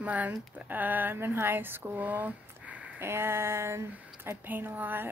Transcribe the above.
Month. I'm in high school and I paint a lot.